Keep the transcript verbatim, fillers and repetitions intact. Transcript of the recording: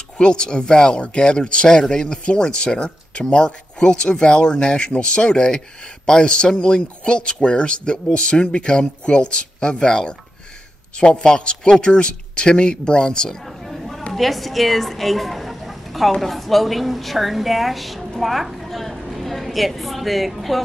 Quilts of Valor gathered Saturday in the Florence Center to mark Quilts of Valor National Sew Day by assembling quilt squares that will soon become Quilts of Valor. Swamp Fox Quilters, Timmy Bronson. This is a called a floating churn dash block. It's the quilt.